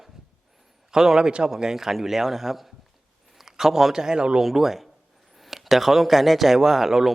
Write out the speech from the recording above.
เขาต้องรับผิดชอบของการแข่งขันอยู่แล้วนะครับ เขาพร้อมจะให้เราลงด้วย แต่เขาต้องการแน่ใจว่าเราลง